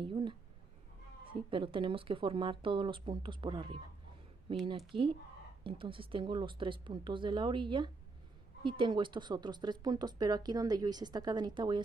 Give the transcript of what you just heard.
Y una, ¿sí? Pero tenemos que formar todos los puntos por arriba. Miren aquí, entonces tengo los tres puntos de la orilla y tengo estos otros tres puntos, pero aquí donde yo hice esta cadenita voy a